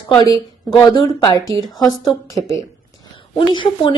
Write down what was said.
করে গদর পার্টির হস্তক্ষেপে। 1915।